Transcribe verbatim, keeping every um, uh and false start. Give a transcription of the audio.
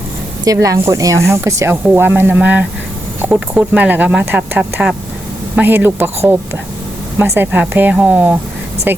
เจ็บหลังปวดแอวเฮาก็สิเอาหัวมันน่ะมา ขุดๆมาแล้วก็มาทับๆๆมาเฮ็ดลูกประคบ มาใส่ผ้าแพรห่อใส่